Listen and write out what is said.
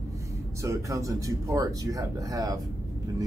So it comes in two parts. You have to have the new